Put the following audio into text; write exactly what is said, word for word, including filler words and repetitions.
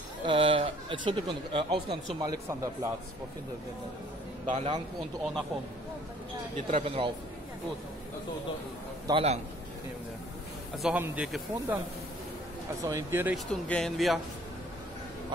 Äh, Entschuldigung, äh, Ausgang zum Alexanderplatz. Wo findet ihr den? Da lang und auch nach oben. Die Treppen rauf. Gut, also da, da lang. Also haben die gefunden. Also in die Richtung gehen wir.